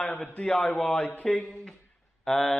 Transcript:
I am a DIY king.